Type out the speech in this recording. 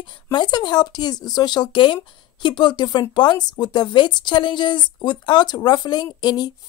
might have helped his social game. He built different bonds with the vet challengers without ruffling any